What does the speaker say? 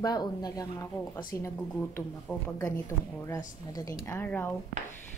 Baon na lang ako kasi nagugutom ako pag ganitong oras, madaling araw.